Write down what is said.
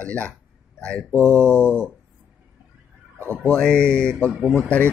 Kanila. Dahil po ako po ay pag pumunta rito.